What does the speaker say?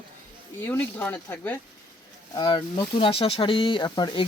Unique ধরনের থাকবে। আর নতুন আসা শাড়ি আপনার।